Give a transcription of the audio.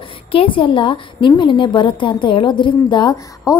Case ಎಲ್ಲ ನಿಮ್ಮ ಮೇಲೇ ಬರುತ್ತೆ ಅಂತ ಹೇಳೋದ್ರಿಂದ.